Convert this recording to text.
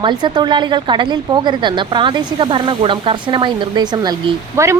മത്സ്യത്തൊഴിലാളികൾ കടലിൽ പോകരുതെന്ന് പ്രാദേശിക ഭരണകൂടം കർശനമായി നിർദ്ദേശം നൽകി. വരും.